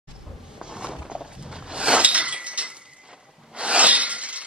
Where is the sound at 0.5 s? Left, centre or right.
Centre.